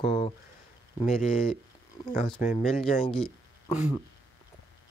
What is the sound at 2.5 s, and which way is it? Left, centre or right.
Speech, left.